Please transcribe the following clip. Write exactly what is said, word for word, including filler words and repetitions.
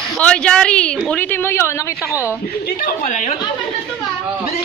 Oy, Jari, ulitin mo yon. Nakita ko. Kita ko pala yun? Hindi.